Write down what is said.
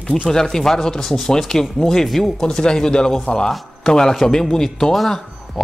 Bluetooth, mas ela tem várias outras funções que no review, quando fizer a review dela eu vou falar. Então ela aqui, ó, bem bonitona.